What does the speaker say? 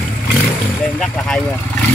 Lên rất là hay nha.